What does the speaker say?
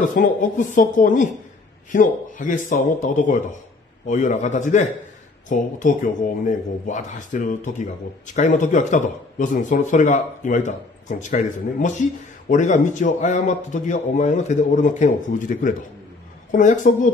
その奥底に火の激しさを持った男よというような形で、こう、東京をこうね、こうバーッと走ってる時が、こう、誓いの時が来たと。要するにそれが今言ったこの誓いですよね。もし俺が道を誤った時はお前の手で俺の剣を封じてくれと。この約束を。